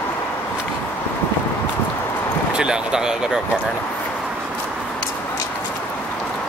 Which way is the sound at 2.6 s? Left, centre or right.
Centre.